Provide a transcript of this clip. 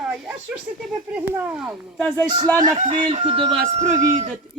А що ж це тебе пригнало? Та зайшла на хвильку до вас провідати.